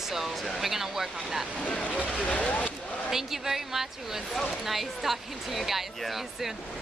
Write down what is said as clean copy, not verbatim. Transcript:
So we're gonna work on that. Thank you very much. It was nice talking to you guys. See you soon.